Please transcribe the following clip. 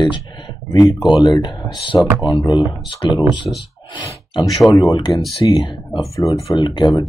We call it subchondral sclerosis. I'm sure you all can see a fluid-filled cavity.